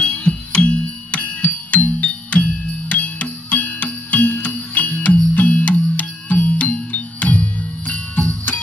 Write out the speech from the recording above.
(no speech)